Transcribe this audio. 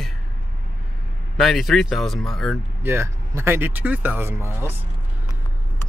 93,000 miles, or yeah, 92,000 miles.